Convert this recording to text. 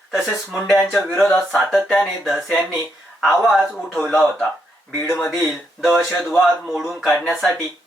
तसेच मुंडे यांच्या विरोधात सातत्याने धस यांनी आवाज उठवला होता. बीडमधील दहशतवाद मोडून काढण्यासाठी.